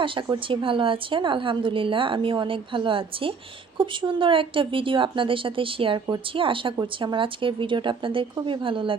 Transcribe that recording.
আশা করছি ভালো আছেন। আলহামদুলিল্লাহ, আমিও অনেক ভালো আছি। খুব সুন্দর একটা ভিডিও আপনাদের সাথে শেয়ার করছি। আশা করছি আমার আজকের ভিডিওটা আপনাদের খুবই ভালো লাগবে।